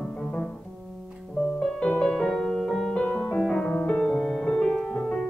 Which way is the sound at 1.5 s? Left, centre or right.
Centre.